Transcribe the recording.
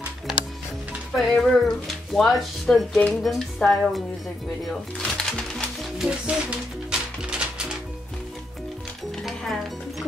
If I ever watched the Gangnam Style music video? Yes. I have.